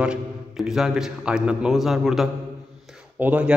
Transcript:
Var. Güzel bir aydınlatmamız var burada. Oda.